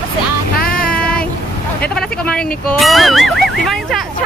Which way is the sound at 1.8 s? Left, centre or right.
Centre.